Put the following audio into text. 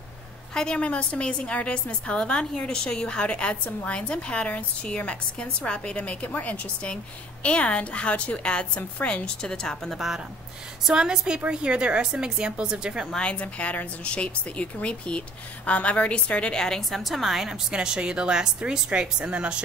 Hi there, my most amazing artist, Miss Pelivan here to show you how to add some lines and patterns to your Mexican serape to make it more interesting and how to add some fringe to the top and the bottom. So on this paper here, there are some examples of different lines and patterns and shapes that you can repeat. I've already started adding some to mine. I'm just going to show you the last three stripes and then I'll show